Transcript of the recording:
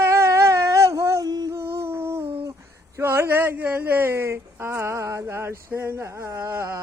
বন্ধু চলে গেলে আর আসে না।